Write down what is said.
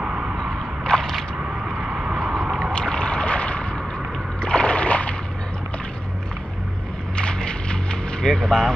Kia cả ba.